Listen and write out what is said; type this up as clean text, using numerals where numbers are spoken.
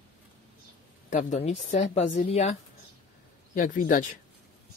Ta w doniczce bazylia, jak widać.